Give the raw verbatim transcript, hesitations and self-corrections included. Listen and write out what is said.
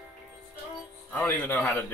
I don't even know how to do.